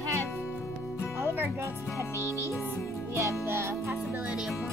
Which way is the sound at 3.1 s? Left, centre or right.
Right.